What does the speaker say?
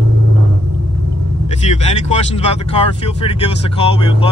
If you have any questions about the car, feel free to give us a call. We would love